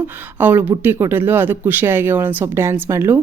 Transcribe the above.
ಅವಳು ಬುಟ್ಟಿ ಕೊಟ್ಟಿದ್ಲು, ಅದಕ್ಕೆ ಖುಷಿಯಾಗಿ ಅವಳು ಒಂದು ಸ್ವಲ್ಪ ಡ್ಯಾನ್ಸ್ ಮಾಡ್ಲು.